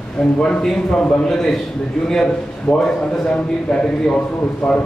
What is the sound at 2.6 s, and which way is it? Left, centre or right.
A man's voice, centre.